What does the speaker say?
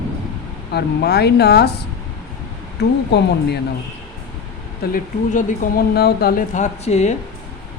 আর minus two common নিয়ে নাও। তাহলে two যদি কমন নাও, তাহলে থাকছে।